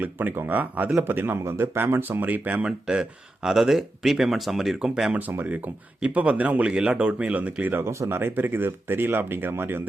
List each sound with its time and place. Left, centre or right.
0.0 s speech: right
2.6 s speech: centre
5.1 s speech: right
7.9 s speech: right
8.2 s speech: right